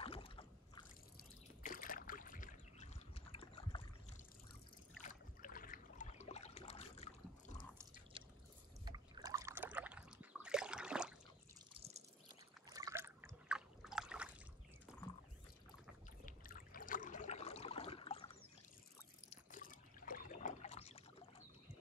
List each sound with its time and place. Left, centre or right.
0.0 s trickle: centre
5.0 s boat: left
8.8 s trickle: centre
12.6 s a sound: centre
16.3 s trickle: left
19.3 s trickle: left